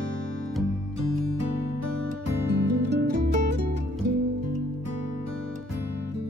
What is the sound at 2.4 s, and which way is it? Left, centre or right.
Music, right.